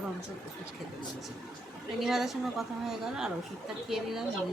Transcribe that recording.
অংশ ওষুধ খেতে বলেছে। নিমাদার সঙ্গে কথা হয়ে গেল, আর ওষুধটা খেয়ে নিলাম।